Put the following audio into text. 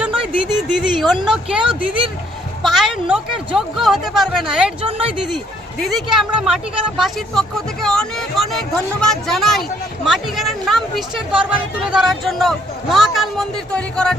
জন্যই দিদি দিদি, অন্য কেউ দিদির পায়ের নোকের যোগ্য হতে পারবে না, এর জন্যই দিদি। দিদিকে আমরা মাটিগাড়াবাসীর পক্ষ থেকে অনেক অনেক ধন্যবাদ জানাই মাটিগাড়ার নাম বিশ্বের দরবারে তুলে ধরার জন্য, মহাকাল মন্দির তৈরি করার।